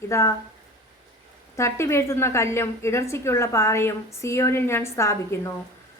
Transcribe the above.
ഇതാ, തട്ടിവീഴ്ത്തുന്ന കല്ലും ഇടർച്ചയ്ക്കുള്ള പാറയും സീയോനിൽ ഞാൻ സ്ഥാപിക്കുന്നു.